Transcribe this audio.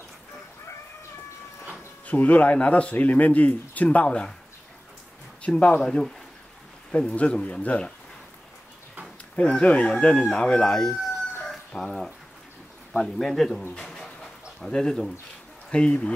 数出来，拿到水里面去浸泡它，浸泡它就变成这种颜色了。变成这种颜色，你拿回来，把里面这种，好像这种黑皮。